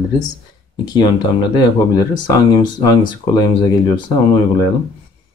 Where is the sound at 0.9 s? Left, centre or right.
Centre.